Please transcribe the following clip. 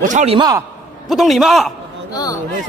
我操你妈！不懂礼貌。嗯。